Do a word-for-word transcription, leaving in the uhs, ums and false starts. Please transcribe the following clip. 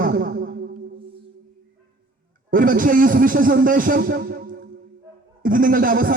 ഒരുപക്ഷെ ഈ സുവിശേഷ സന്ദേശം ഇത് നിങ്ങളുടെ അവസാന.